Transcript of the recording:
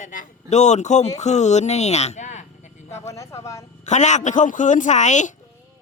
โดนข่มขืนนี่นะ กลับวันนะชาวบ้าน เขาลากไปข่มขืนใส